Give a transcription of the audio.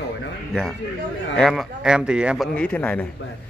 Dạ. Em thì em vẫn nghĩ thế này này.